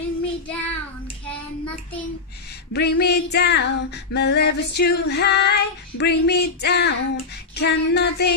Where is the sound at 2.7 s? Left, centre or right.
Left.